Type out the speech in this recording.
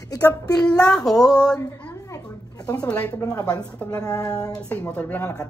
Ikapilahon! Atong sa balay, ito lang nakabans, ito lang sa imo, ito lang lakat.